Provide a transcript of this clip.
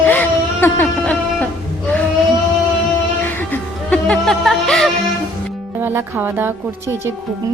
বেলা খাওয়া দাওয়া করছি, এই যে ঘুগনি।